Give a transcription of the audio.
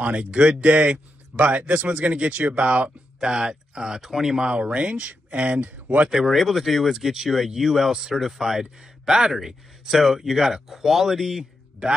On a good day, but this one's going to get you about that 20-mile range. And what they were able to do was get you a UL certified battery. So you got a quality battery.